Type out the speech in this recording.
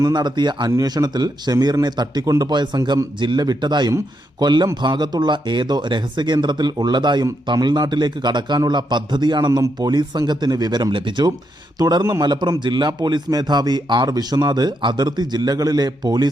നടത്തിയ അന്വേഷണത്തിൽ ഷമീറിനെ തട്ടിക്കൊണ്ടുപോയ സംഘം ജില്ല വിട്ടതായും കൊല്ലം ഭാഗത്തുള്ള ഏതോ രഹസ്യകേന്ദ്രത്തിൽ ഉള്ളതായും തമിഴ്നാട്ടിലേക്ക് കടക്കാനുള്ള പദ്ധതിയാണെന്നും പോലീസ് സംഘത്തിന് വിവരം ലഭിച്ചു. തുടർന്ന് മലപ്പുറം ജില്ലാ പോലീസ് മേധാവി R Vishwanath അതിർത്തി ജില്ലകളിലെ പോലീസ്